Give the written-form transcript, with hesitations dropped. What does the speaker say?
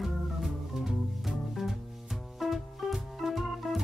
(no speech)